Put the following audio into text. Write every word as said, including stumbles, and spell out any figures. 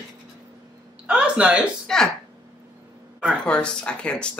Oh, that's nice. Yeah. All right. Of course, I can't stop.